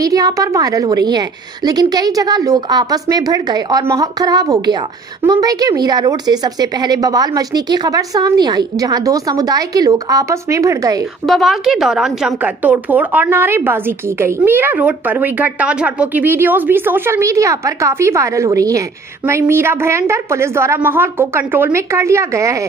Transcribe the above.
Media पर viral हो रही हैं, लेकिन कई जगह लोग आपस में भिड़ गए और माहौल खराब हो गया। मुंबई के मीरा रोड से सबसे पहले बवाल मचने की खबर सामने आई, जहां दो समुदाय के लोग आपस में भिड़ गए। बवाल के दौरान जमकर तोड़फोड़ और नारेबाजी की गई। मीरा रोड पर हुई घटना झड़पों की वीडियोस भी सोशल मीडिया पर काफी वायरल हो रही हैं। वहीं मीरा भयंदर पुलिस द्वारा माहौल को कंट्रोल में कर लिया गया है।